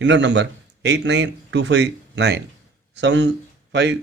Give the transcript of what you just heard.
இன்னொரு நம்பர் 8925975.